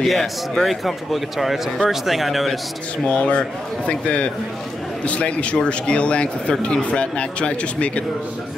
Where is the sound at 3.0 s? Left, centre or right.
Left.